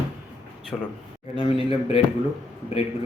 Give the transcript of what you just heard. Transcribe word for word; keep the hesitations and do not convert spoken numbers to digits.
চলুন, এখানে আমি নিলাম ব্রেডগুলো ব্রেডগুলো।